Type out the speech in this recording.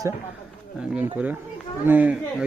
একজন করে মানে।